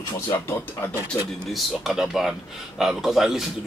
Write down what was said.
Must be adopted in this Okada ban, because I listened to the